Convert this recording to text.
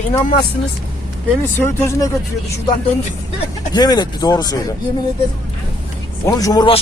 İnanmazsınız. Beni Söğütözü'ne götürüyordu şuradan döndü. Yemin et bir doğru söyle. Yemin ederim. Oğlum Cumhurbaşkanı.